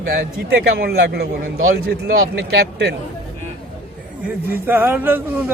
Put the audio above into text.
জিতে কেমন লাগলো বলুন? দল জিতলো, আপনি ক্যাপ্টেন। জিতা হারটা কোনো।